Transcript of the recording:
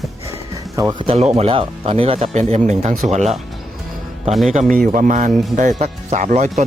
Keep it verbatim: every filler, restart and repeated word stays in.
เขาจะโละหมดแล้ว ตอนนี้ก็จะเป็น เอ็ม หนึ่ง ทั้งสวนแล้ว ตอนนี้ก็มีอยู่ประมาณได้สัก สามร้อย ต้น